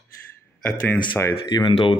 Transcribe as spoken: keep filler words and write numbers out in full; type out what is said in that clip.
at the inside, even though